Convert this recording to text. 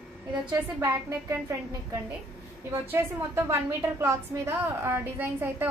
ఇది వచ్చేసి back neck and front neck అండి. ఇవి వచ్చేసి మొత్తం 1 మీటర్ క్లాత్స్ మీద డిజైన్స్ అయితే.